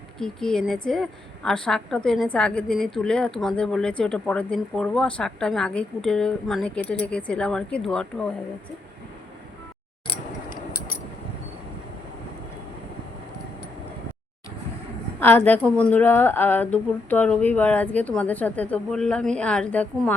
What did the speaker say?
কি কি এনেছে। আর শাকটা তো এনেছে আগের দিনই তুলে, তোমাদের বলেছি ওটা পরের দিন করব। আর শাকটা আমি আগেই কুটে মানে কেটে রেখেছিলাম আর কি, ধোয়া টোয়া হয়ে গেছে। আর দেখো বন্ধুরা, দুপুর তো রবিবার আজকে, তোমাদের সাথে তো বললামই। আর দেখো।